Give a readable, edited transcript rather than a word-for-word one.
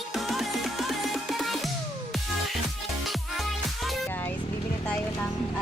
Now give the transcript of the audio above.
Guys, bibili tayo ng